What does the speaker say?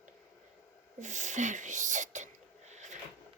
Very certain.